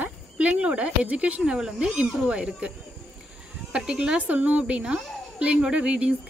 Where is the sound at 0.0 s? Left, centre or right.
Right.